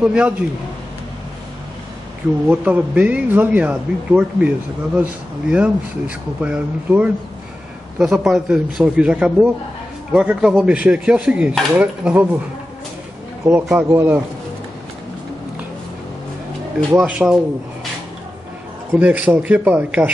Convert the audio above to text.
Alinhadinho, que o outro estava bem desalinhado, bem torto mesmo. Agora nós alinhamos, vocês acompanharam no torno. Então essa parte da transmissão aqui já acabou. Agora o que nós vamos mexer aqui é o seguinte, agora nós vamos colocar agora, eu vou achar o conexão aqui para encaixar.